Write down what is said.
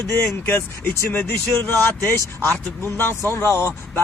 Kız içime düşürdü ateş, artık bundan sonra o.